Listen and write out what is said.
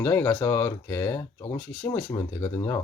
농장에 가서 이렇게 조금씩 심으시면 되거든요.